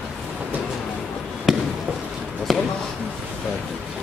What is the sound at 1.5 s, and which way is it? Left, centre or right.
Fireworks, centre.